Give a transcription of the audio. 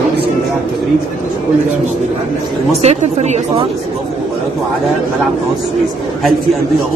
اسكندرية على التدريب، كل ده موجود. المصري سيادة الفريق صح؟ استضافة مباراته على ملعب قناة السويس، هل في أندية؟